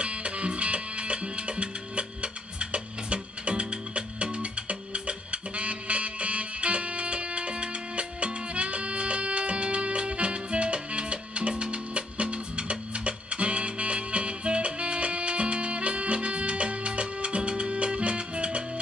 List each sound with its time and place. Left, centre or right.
0.0 s music: right